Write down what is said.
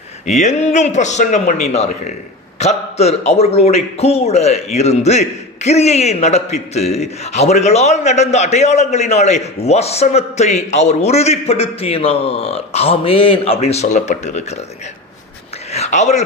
எங்கும் பிரசங்கம் பண்ணினார்கள். கர்த்தர் அவர்களோட கூட இருந்து கிரியையை நடப்பித்து அவர்களால் நடந்த அடையாளங்களினாலே வசனத்தை அவர் உறுதிப்படுத்தினார். ஆமேன் அப்படின்னு சொல்லப்பட்டு இருக்கிறதுங்க. அவர்கள்.